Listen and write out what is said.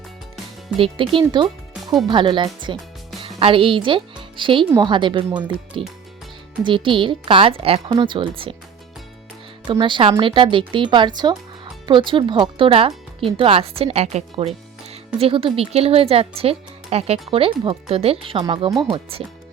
দেখতে কিন্তু খুব ভালো লাগছে। আর এই যে সেই মহাদেবের মন্দিরটি, যেটির কাজ এখনও চলছে। তোমরা সামনেটা দেখতেই পারছো, প্রচুর ভক্তরা কিন্তু আসছেন এক এক করে। যেহেতু বিকেল হয়ে যাচ্ছে, এক এক করে ভক্তদের সমাগমও হচ্ছে।